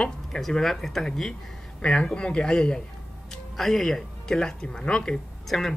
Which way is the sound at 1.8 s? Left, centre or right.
Centre.